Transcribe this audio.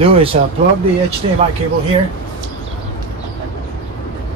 Do is plug the HDMI cable here.